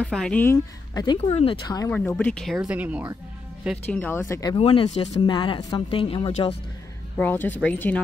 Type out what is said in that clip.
Fighting. I think we're in the time where nobody cares anymore. $15. Like everyone is just mad at something and we're all just raging on.